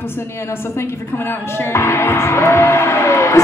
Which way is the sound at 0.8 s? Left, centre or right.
Left.